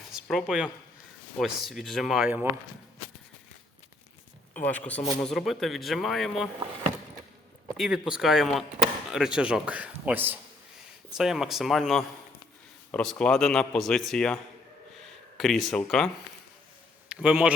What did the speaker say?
Спробую. Ось віджимаємо. Важко самому зробити. Віджимаємо і відпускаємо рычажок. Ось. Це є максимально розкладена позиція кріселка. Ви можете